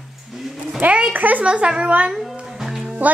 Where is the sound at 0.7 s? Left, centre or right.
Right.